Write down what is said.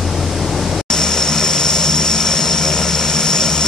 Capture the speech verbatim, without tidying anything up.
(no speech)